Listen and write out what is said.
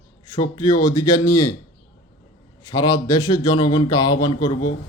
সক্রিয় অধিকার নিয়ে সারা দেশের জনগণকে আহ্বান করব।